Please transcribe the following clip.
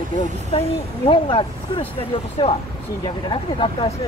けど、実際に日本が作るシナリオとしては侵略じゃなくて奪還シナ。